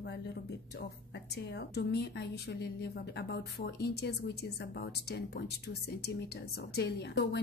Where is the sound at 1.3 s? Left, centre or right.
Left.